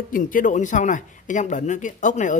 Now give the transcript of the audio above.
Những chế độ như sau này, anh em đẩy cái ốc này ở.